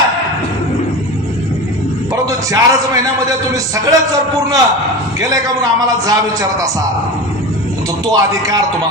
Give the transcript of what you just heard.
परंतु 4च महिन्यामध्ये तुम्ही सगळंच जर पूर्ण केलंय का म्हणून आम्हाला जा विचारत असाल, तर तो अधिकार तुम्हाला.